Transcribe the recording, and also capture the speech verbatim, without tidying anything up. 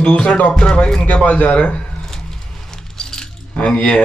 दूसरे डॉक्टर है भाई, उनके पास जा रहे हैं। एंड ये।